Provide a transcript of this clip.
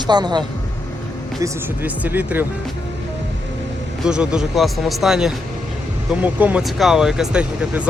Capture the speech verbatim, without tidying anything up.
Штанга тисяча двісті літрів. В дуже-дуже класному стані. Тому кому цікаво якась техніка під